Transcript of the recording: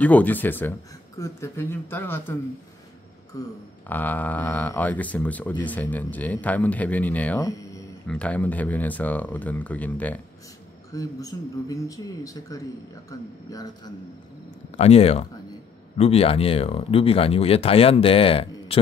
이거 어디서 했어요? 그 대표님 따라갔던 그 아, 알겠어요. 무슨 어디서 했는지. 다이아몬드 해변이네요. 예. 다이아몬드 해변에서 얻은 거긴데. 그 무슨 루비인지 색깔이 약간 야릇한. 아니에요. 아니에요? 루비 아니에요. 루비가 아니고 얘 다이아인데.